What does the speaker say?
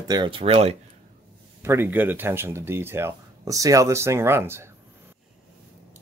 There, it's really pretty good attention to detail. Let's see how this thing runs.